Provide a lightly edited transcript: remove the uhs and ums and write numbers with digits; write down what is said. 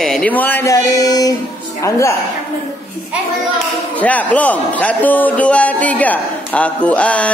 Dimulai dari Andra. Siap, belum? 1, 2, 3. Aku.